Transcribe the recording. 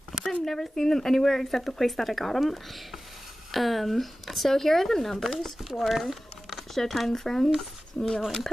I've never seen them anywhere except the place that I got them. So here are the numbers for Showtime Friends, Neo and